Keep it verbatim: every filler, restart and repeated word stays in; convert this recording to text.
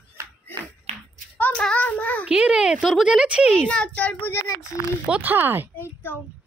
ও মা, মা। কি রে, তরমুজ এনেছিস? না, তরমুজ এনেছি। কোথায়? এই তো।